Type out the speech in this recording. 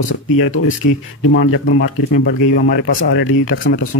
सकती है, तो इसकी डिमांड यकदम मार्केट में बढ़ गई। हमारे पास ऑलरेडी डेक्सामेथासोन।